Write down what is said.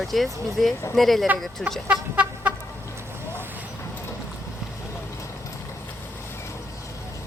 Göreceğiz. Bizi nerelere götürecek?